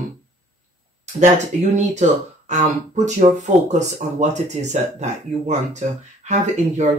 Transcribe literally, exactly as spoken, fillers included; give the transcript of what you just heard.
That you need to um, put your focus on what it is that, that you want to have in your